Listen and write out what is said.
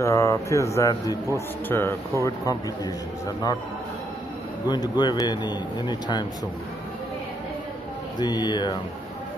Appears that the post-COVID complications are not going to go away any time soon. The